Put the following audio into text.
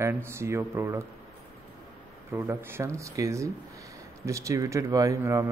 And Co Productions KG. Distributed by Miramax.